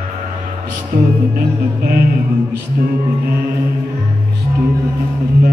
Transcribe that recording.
Gusto ko nang magbago, gusto ko na, gusto ko nang magbago.